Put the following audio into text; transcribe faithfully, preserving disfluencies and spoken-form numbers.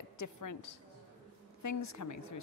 Different things coming through.